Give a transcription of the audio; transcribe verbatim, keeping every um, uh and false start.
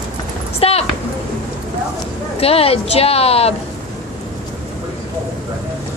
Stop. Good job.